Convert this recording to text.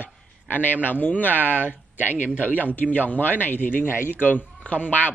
Anh em nào muốn trải nghiệm thử dòng kim giòn mới này thì liên hệ với Cường 03.